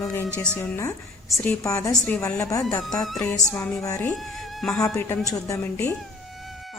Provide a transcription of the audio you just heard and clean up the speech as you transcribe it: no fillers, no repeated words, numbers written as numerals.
వేంచేసి ఉన్న శ్రీపాద శ్రీ వల్లభ దత్తాత్రేయ స్వామి వారి మహాపీఠం చూద్దామండి.